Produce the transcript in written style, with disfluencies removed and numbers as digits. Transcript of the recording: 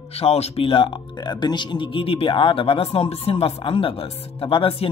Schauspieler, bin ich in die GDBA, da war das noch ein bisschen was anderes. Da war das hier